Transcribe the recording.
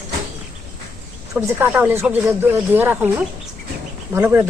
সবজি কাটা হলে সবজিটা ধুয়ে রাখুন ভালো করে।